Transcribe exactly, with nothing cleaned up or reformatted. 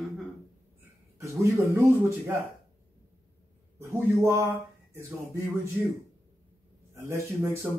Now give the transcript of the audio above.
Because mm-hmm. you can lose what you got. But who you are is gonna be with you unless you make some